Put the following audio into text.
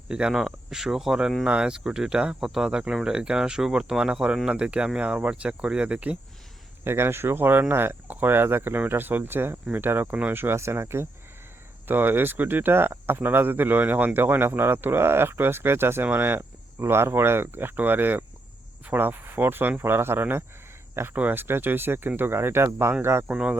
এখানে শো করেন না স্কুটিটা কত হাজার কিলোমিটার, এখানে শো বর্তমানে করেন না। দেখি আমি আবার চেক করিয়া দেখি, এখানে শো করেন না কয় হাজার কিলোমিটার চলছে, মিটারও কোনো ইস্যু আছে নাকি। তো এই স্কুটিটা আপনারা যদি লইন, এখন দেখেন আপনারা তোরা একটু স্ক্র্যাচ আছে, মানে লোয়ার পরে একটু গাড়ি ফোড়া ফোড়ছইন, ফোড়ার কারণে একটু স্ক্র্যাচ হয়েছে, কিন্তু গাড়িটার ভাঙ্গা কোনো।